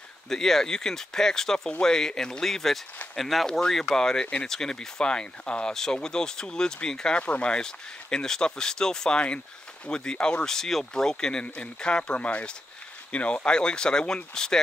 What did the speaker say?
That, yeah, you can pack stuff away and leave it and not worry about it, and it's going to be fine. So with those two lids being compromised and the stuff is still fine with the outer seal broken and compromised, you know, like I said, I wouldn't stack.